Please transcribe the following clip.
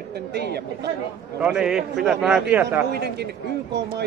En tiedä, mutta No niin, pitäis vähän tietää. Muidenkin YK.